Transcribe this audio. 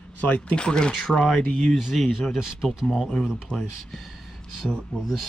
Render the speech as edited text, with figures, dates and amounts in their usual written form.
So I think we're going to try to use these. I just spilt them all over the place. So will this